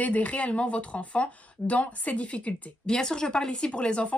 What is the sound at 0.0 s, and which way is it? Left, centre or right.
Speech, left.